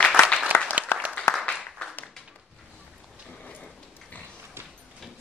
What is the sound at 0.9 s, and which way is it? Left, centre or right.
Applause, left.